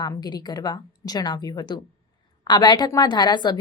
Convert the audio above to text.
કામગીરી કરવા જણાવ્યું હતું. આ બેઠકમાં ધારાસભ્ય.